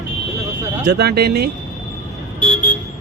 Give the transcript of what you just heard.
జత అంటే ఎన్ని?